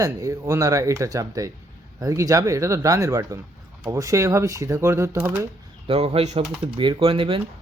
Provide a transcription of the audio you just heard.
ওনারা এটা চাপ দেয়, তাহলে কি যাবে? এটা তো ডানের বাটন। অবশ্যই এভাবে সিধা করে ধরতে হবে। দরকার হয় সব কিছু বের করে নেবেন।